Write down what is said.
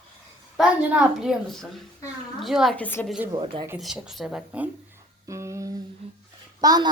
Bence ne yap biliyor musun? Videolar kesilebilir bu arada arkadaşlar, kusura bakmayın. Ben